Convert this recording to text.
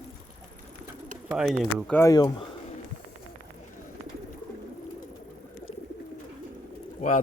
Fajnie grukają.